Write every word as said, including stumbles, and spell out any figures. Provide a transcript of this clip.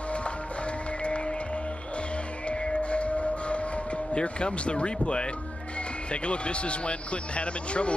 Here comes the replay. Take a look. This is when Clinton had him in trouble.